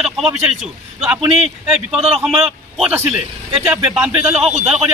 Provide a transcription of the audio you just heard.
ক'ব বিচাৰিছোঁ, আপুনি এই বিপদৰ সময়ত ক'ত আছিলে? এতিয়া বানপীড়িত লোকক উদ্ধাৰ কৰি।